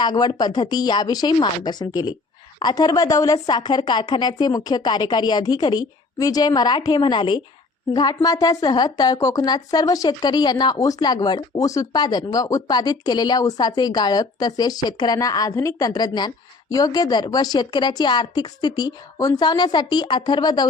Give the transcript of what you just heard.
लागवड पद्धती याविषयी मार्गदर्शन केले. अथर्व दौलत साखर कारखान्याचे मुख्य कार्यकारी अधिकारी विजय मराठे म्हणाले, घाटमाथ्यासह तळकोकणात सर्व शेतकरी यांना ऊस लागवड, ऊस उत्पादन व उत्पादित केलेल्या ऊसाचे गाळप तसेच शेतकऱ्यांना आधुनिक तंत्रज्ञान, योग्य दर व शेतकऱ्याची आर्थिक स्थिती उंचावण्यासाठी अथर्व दौलत.